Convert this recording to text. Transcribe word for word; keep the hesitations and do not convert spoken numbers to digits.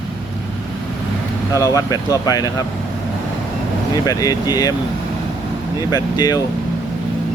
ถ้าเราวัดแบตทั่วไปนะครับ นี่แบต AGM นี่แบตเจล